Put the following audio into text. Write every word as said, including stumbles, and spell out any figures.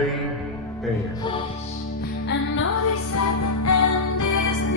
Bear. Hush, I know they said the end is.